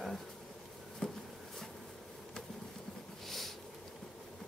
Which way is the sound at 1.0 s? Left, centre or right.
Centre.